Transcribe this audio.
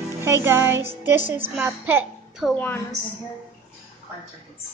Hey guys, this is my pet piranha.